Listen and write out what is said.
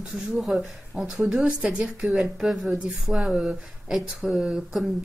Toujours entre deux, c'est-à-dire qu'elles peuvent des fois être comme